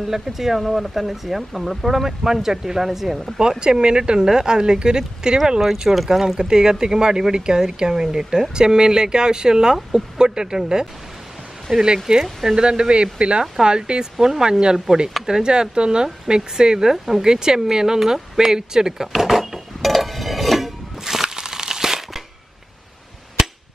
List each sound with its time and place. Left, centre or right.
0.0 s speech: centre
3.3 s speech: right
5.6 s speech: centre
6.0 s speech: centre
11.8 s speech: right
14.2 s speech: centre
16.9 s speech: centre
17.3 s speech: right
19.1 s dishes: centre
21.0 s a sound: centre